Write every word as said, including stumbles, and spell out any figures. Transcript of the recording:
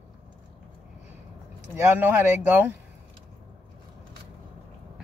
Y'all know how that go.